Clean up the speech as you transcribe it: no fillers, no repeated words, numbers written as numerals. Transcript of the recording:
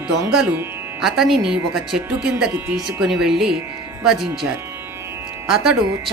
దొంగలు అతనిని ఒక చెట్టు కిందకి తీసుకుని వెళ్ళి వధించారు. అతడు.